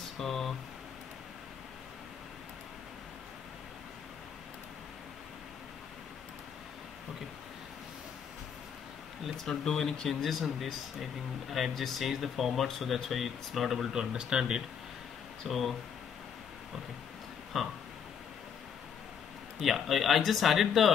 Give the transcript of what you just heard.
So okay, let's not do any changes on this. I think I've just changed the format, so that's why it's not able to understand it. So okay, yeah, I just added the